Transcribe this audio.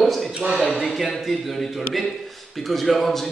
It was I decanted a little bit because you have on the